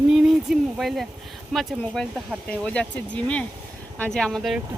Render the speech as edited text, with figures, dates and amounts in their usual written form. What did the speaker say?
নিয়ে নিয়েছি মোবাইলে, আচ্ছা মোবাইল তো হাতে, ও যাচ্ছে জিমে, আজ আমাদের একটু।